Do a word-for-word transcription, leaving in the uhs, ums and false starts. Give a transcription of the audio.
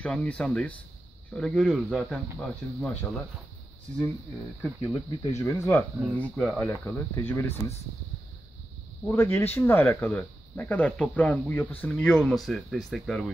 Şu an Nisan'dayız. Şöyle görüyoruz zaten bahçemiz maşallah. Sizin kırk yıllık bir tecrübeniz var. Evet. Muzculukla alakalı tecrübelisiniz. Burada gelişimle alakalı ne kadar toprağın bu yapısının iyi olması destekler bu